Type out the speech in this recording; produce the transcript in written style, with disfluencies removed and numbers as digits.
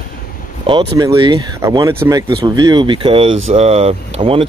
Ultimately, I wanted to make this review because I wanted